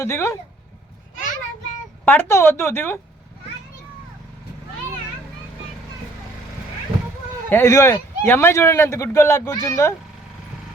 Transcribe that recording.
దిగు, పడతావు, వద్దు దిగు. ఇదిగో ఈ అమ్మాయి చూడండి ఎంత గుడ్గోల్లా కూర్చుందో.